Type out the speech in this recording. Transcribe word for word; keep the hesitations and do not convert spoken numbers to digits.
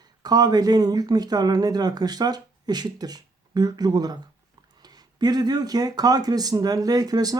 K ve L'nin yük miktarları nedir arkadaşlar? Eşittir. Büyüklük olarak. Bir de diyor ki K küresinden L küresine